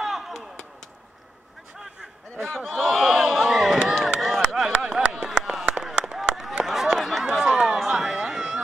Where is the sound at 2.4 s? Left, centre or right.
Centre.